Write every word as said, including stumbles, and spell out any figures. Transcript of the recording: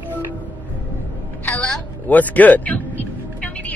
Hello? What's good? Show me, show me the